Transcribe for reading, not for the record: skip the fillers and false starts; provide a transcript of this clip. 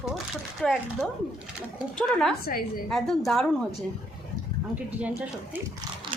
ছোট্ট একদম, খুব ছোটো না, সাইজে। একদম দারুণ হয়েছে আংটির ডিজাইনটা সত্যি।